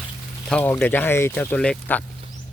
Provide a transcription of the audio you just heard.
ถ้าออกเดี๋ยวจะให้เจ้าตัวเล็กตัด